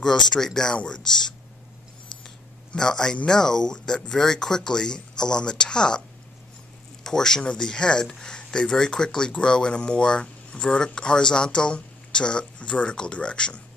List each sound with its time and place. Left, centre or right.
0.0 s speech: centre
2.7 s speech: centre